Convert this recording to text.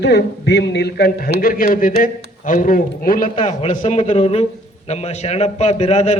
ಇದು ಭೀಮ್ ನೀಲ್ಕಂಠ ಹಂಗರ್ಗೆ ಅವರಿದೆ. ಅವರು ಮೂಲತಃ ಹೊಳಸಮುದ್ರವರು. ನಮ್ಮ ಶರಣಪ್ಪ ಬಿರಾದರ್.